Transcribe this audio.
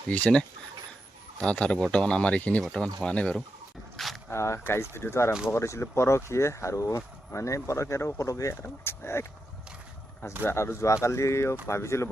দেখিছেনে তাত? আৰু বৰ্তমান আমাৰ এইখিনি বৰ্তমান হোৱা নাই বাৰু। গাইজ, ভিডিঅ'টো আৰম্ভ কৰিছিলোঁ পৰহিয়ে আৰু মানে পৰহি আৰু পৰহি আৰু যোৱাকালি ভাবিছিলোঁ।